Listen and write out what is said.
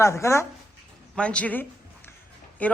రాదు కదా, మంచిది.